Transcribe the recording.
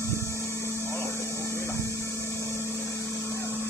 好了，OK 了。